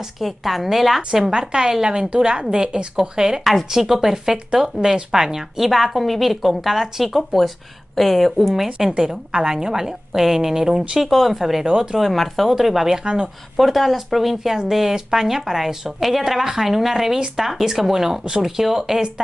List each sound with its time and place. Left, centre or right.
0.2 s speech: centre
1.5 s a woman's voice: right
5.7 s speech: centre
8.9 s a woman's voice: right
11.1 s speech: centre
11.6 s a woman's voice: right
12.0 s speech: centre
13.0 s a woman's voice: right
13.6 s speech: centre
16.0 s speech: centre
16.3 s speech: centre